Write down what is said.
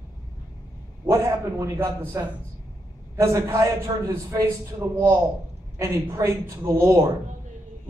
What happened when he got the sentence? Hezekiah turned his face to the wall and he prayed to the Lord.